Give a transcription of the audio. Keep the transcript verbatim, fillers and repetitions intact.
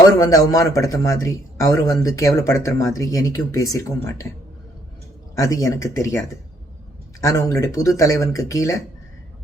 அவர் வந்து அவமானப்படுத்த மாதிரி, அவர் வந்து கேவலப்படுத்துகிற மாதிரி என்னைக்கும் பேசியிருக்கவும் மாட்டேன். அது எனக்கு தெரியாது. ஆனால் உங்களுடைய புது தலைவனுக்கு கீழே.